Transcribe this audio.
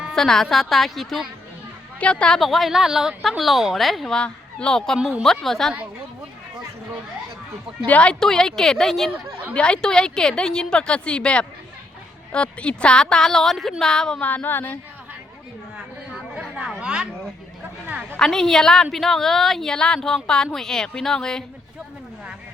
ສະໜາຊາตาขี้ทุบ แก้วตาบอกว่าไอ้ล้านเราตั้งหล่อเด้ ว่าหล่อกว่าหมู่หมดว่าซั่น เดี๋ยวไอ้ตุ้ยไอ้เกดได้ยิน เดี๋ยวไอ้ตุ้ยไอ้เกดได้ยินปกติแบบอิจฉาตาร้อนขึ้นมาประมาณว่านะ อันนี้เฮียล้านพี่น้องเอ้ย เฮียล้านทองปานห้วยแอกพี่น้องเอ้ย